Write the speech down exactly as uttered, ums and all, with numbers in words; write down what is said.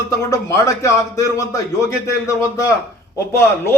ತಗೊಂಡು ಮಾಡಕ್ಕೆ ಆಗದೆ ಇರುವಂತ, ಯೋಗ್ಯತೆ ಇಲ್ಲದಿರುವಂತ ಒಬ್ಬ ಲೋ.